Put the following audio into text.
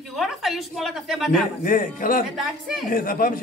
Δικηγόρο, θα λύσουμε όλα τα θέματα μας. Ναι, ναι, καλά. Εντάξει. Ναι, θα πάμε.